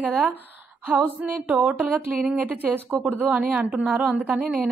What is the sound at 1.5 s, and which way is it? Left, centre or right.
Speech, right.